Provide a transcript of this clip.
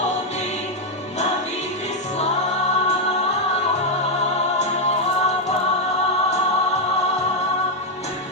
Тобі навіки слава.